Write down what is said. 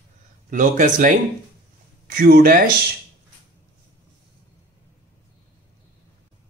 Locus line Q dash.